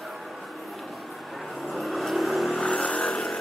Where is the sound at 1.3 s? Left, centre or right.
Centre.